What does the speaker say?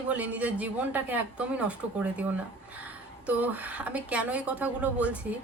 বলে নিজের জীবনটাকে একদমই নষ্ট করে দিও না। তো আমি কেন এই কথাগুলো বলছি?